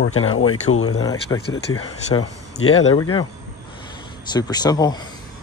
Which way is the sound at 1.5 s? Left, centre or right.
Left.